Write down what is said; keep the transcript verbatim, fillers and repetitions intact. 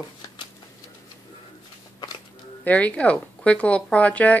There you go. Quick little project.